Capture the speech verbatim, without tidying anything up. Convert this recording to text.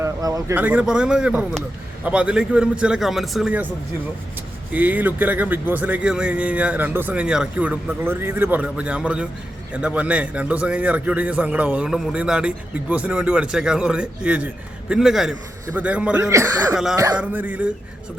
Okay. അല്ല, ഇങ്ങനെ പറയുന്നത് കേട്ടിരുന്നല്ലോ. അപ്പോൾ അതിലേക്ക് വരുമ്പോൾ ചില കമൻസുകൾ ഞാൻ ശ്രദ്ധിച്ചിരുന്നു. ഈ ലുക്കിലൊക്കെ ബിഗ് ബോസിലേക്ക് ചെന്ന് കഴിഞ്ഞ് കഴിഞ്ഞാൽ രണ്ട് ദിവസം കഴിഞ്ഞ് ഇറക്കി വിടും എന്നൊക്കെയുള്ള ഒരു രീതിയിൽ പറഞ്ഞു. അപ്പോൾ ഞാൻ പറഞ്ഞു, എന്റെ പൊന്നെ, രണ്ട് ദിവസം കഴിഞ്ഞ് ഇറക്കി വിട്ട് കഴിഞ്ഞാൽ സങ്കടമാവും. അതുകൊണ്ട് മുടി നാടി ബിഗ് ബോസിന് വേണ്ടി പഠിച്ചേക്കാന്ന് പറഞ്ഞ് ചോദിച്ചു. പിന്നെ കാര്യം, ഇപ്പോൾ അദ്ദേഹം പറഞ്ഞ പോലെ ഒരു കലാകാരൻ എന്ന രീതിയിൽ.